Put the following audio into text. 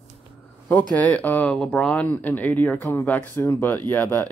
Okay, LeBron and AD are coming back soon, but yeah, that